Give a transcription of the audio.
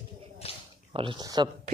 और सब।